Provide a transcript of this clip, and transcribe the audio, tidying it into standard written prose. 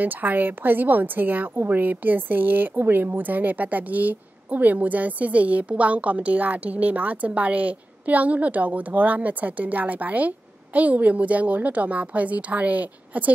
ထားတဲ့ ဖွဲ့စည်းပုံအခြေခံဥပဒေပြင်ဆင်ရေးဥပဒေမူကြမ်းနဲ့ပတ်သက်ပြီး ဥပဒေမူကြမ်းစိစစ်ရေးပူးပေါင်းကော်မတီက ဒီကနေ့မှကျင်းပတဲ့ပြည်ထောင်စုလွှတ်တော်ကို သဘောထားမှတ်ချက်တင်ပြလိုက်ပါတယ်။ အဲ့ဒီဥပဒေမူကြမ်းကို လွှတ်တော်မှာဖွဲ့စည်းထားတဲ့အခြေ